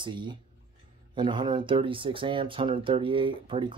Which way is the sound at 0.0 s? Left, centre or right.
Centre.